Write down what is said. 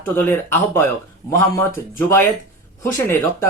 দলের আহ্বায়ক মোহাম্মদ জুবায়েদ হোসেনের।